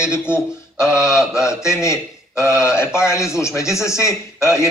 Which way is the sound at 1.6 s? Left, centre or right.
Left.